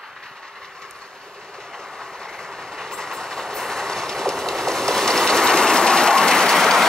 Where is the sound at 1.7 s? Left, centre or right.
Centre.